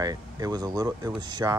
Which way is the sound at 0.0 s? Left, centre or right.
Centre.